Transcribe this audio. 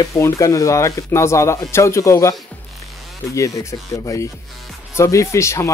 Pond का नज़ारा कितना ज़्यादा अच्छा हो चुका होगा। तो ये देख सकते हो भाई, सभी फिश हमारे।